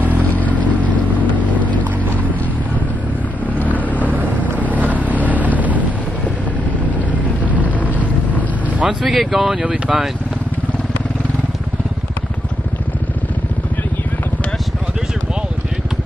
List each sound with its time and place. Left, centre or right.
0.2 s vehicle: left
3.5 s vehicle: left
4.0 s vehicle: right
7.5 s vehicle: left
8.8 s speech: centre